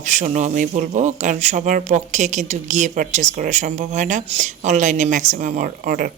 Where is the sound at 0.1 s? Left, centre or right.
Right.